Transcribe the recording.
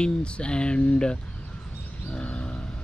And.